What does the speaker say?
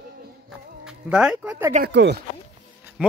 भाइ कता गएको?